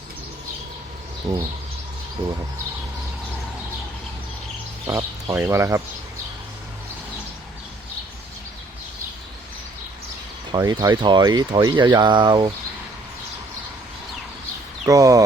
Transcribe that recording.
นี่ ดูครับ ปั๊บถอยมาแล้วครับ ถอยถอยถอยถอยยาวๆ ก็